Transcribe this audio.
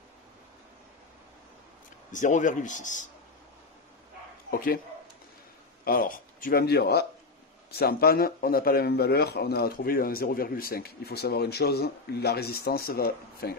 0,6. Ok? Alors, tu vas me dire, ah, c'est en panne, on n'a pas la même valeur, on a trouvé un 0,5. Il faut savoir une chose, la résistance va, enfin,